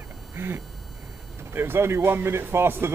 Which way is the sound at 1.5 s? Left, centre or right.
Right.